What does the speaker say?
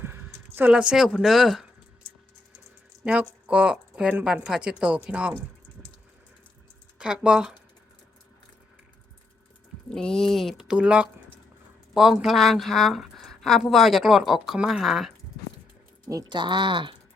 โซลาร์เซลล์พุ่นเด้อ แนวเกาะแขวนบานผ้าเช็ดโตพี่น้อง คักบ่ นี่ประตูล็อก ป้องข้างล่างหาผู้บ่าวอยากหลอดออกเข้ามาหา นี่จ้า